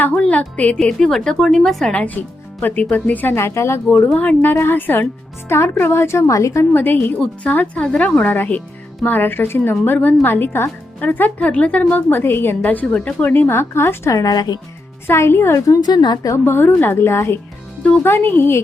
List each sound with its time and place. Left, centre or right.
0.2 s a woman's voice: centre
1.9 s speech: centre
3.3 s a woman's voice: left
4.1 s speech: centre
4.4 s a woman's voice: left
6.7 s speech: left
15.0 s a woman's voice: left
15.8 s a woman's voice: left
16.4 s a woman's voice: left